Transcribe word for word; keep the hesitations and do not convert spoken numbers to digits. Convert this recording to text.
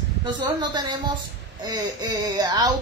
Nosotros no tenemos eh, eh, autos.